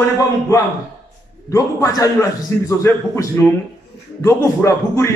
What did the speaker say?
Onekwa mugwambo, ndokukwachanura zvisimbiso zvebhuku zvinomwe, ndokuvhura bhuku.